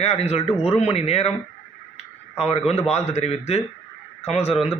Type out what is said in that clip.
அப்படின்னு சொல்லிட்டு ஒரு மணி நேரம் அவருக்கு வந்து வாழ்த்து தெரிவித்து கமல் சார் வந்து.